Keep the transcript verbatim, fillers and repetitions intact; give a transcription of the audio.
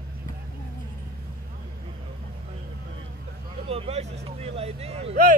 That boy Bryson still like this. Right.